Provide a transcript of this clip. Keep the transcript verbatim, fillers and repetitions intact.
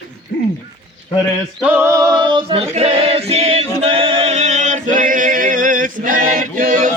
Христос воскрес із мертвих, смертю.